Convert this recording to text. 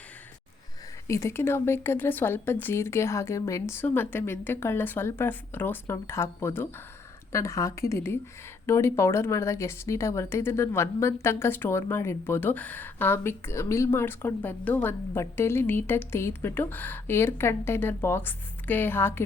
ಇದಕ್ಕೆ ನಾವು ಬೇಕಾದರೆ ಸ್ವಲ್ಪ ಜೀರಿಗೆ ಹಾಗೆ ಮೆಣಸು ಮತ್ತು ಮೆಂತ್ಯಕಾಳನ್ನ ಸ್ವಲ್ಪ ರೋಸ್ಟ್ ಮಾಡಿಬಿಟ್ಟು ಹಾಕ್ಬೋದು. ನಾನು ಹಾಕಿದ್ದೀನಿ ನೋಡಿ. ಪೌಡರ್ ಮಾಡಿದಾಗ ಎಷ್ಟು ನೀಟಾಗಿ ಬರುತ್ತೆ. ಇದನ್ನು ನಾನು 1 ಮಂತ್ ತನಕ ಸ್ಟೋರ್ ಮಾಡಿಡ್ಬೋದು. ಮಿಲ್ ಮಾಡಿಸ್ಕೊಂಡು ಬಂದು ಒಂದು ಬಟ್ಟೆಯಲ್ಲಿ ನೀಟಾಗಿ ತೆಗೆದ್ಬಿಟ್ಟು ಏರ್ ಕಂಟೈನರ್ ಬಾಕ್ಸ್ಗೆ ಹಾಕಿ.